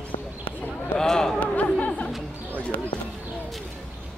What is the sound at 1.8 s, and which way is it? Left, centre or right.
Music, left.